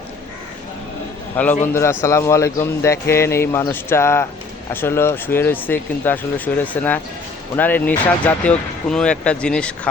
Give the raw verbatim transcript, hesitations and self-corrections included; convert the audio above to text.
Hello বন্ধুরা, আসসালামু আলাইকুম। দেখেন এই মানুষটা আসলে শুয়ে রয়েছে, কিন্তু আসলে শুয়ে রয়েছে না, ওনার এই নেশা জাতীয় কোনো একটা জিনিস।